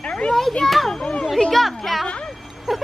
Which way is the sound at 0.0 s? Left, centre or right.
Left.